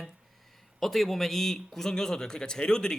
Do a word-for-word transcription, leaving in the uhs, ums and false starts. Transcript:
어떻게 보면 이 구성 요소들, 그러니까 재료들이.